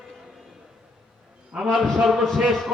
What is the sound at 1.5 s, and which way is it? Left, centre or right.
Speech, centre.